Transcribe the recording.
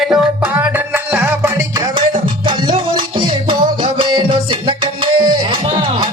வேணும், பாடம் நல்லா படிக்க வேணும், கல்லூரிக்கு போக வேணும் சின்ன கண்ணு.